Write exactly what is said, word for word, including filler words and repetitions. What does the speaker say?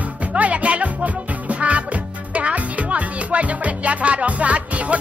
ก็อยากแลลงพวกลงขี่พาพุ่นไปหากี่งัวกี่ควายจังไม่ได้เสียค่าดอกหากี่คน